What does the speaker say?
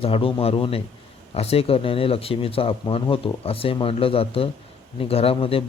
झाडू मारू नये. असे करण्याने लक्ष्मीचा अपमान होतो असे मानलं जातं आणि घरामध्ये.